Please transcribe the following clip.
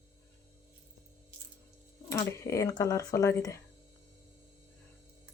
ನೋಡಿ, ಏನು ಕಲರ್ಫುಲ್ ಆಗಿದೆ.